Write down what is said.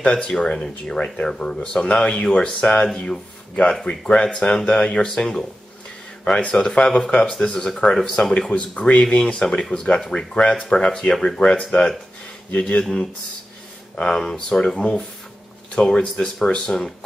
That's your energy right there, Virgo. So now you are sad, you've got regrets, and you're single. Right? So the Five of Cups, this is a card of somebody who's grieving, somebody who's got regrets. Perhaps you have regrets that you didn't sort of move towards this person.